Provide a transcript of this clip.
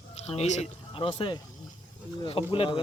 এই আরো আছে, সবগুলো।